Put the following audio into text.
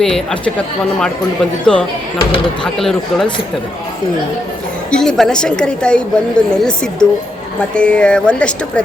ಅರ್ಚಕತ್ವವನ್ನು ಮಾಡಿಕೊಂಡು ಬಂದಿದ್ದು ನಮಗೊಂದು ದಾಖಲೆ ರೂಪದೊಳಗೆ ಸಿಗ್ತದೆ. ಇಲ್ಲಿ ಬನಶಂಕರಿ ತಾಯಿ ಬಂದು ನೆಲೆಸಿದ್ದು ಮತ್ತು ಒಂದಷ್ಟು.